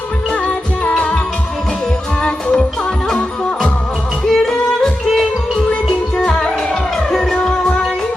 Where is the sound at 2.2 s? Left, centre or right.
Left.